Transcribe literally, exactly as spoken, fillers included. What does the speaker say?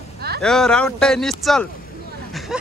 यो Raute निश्चल।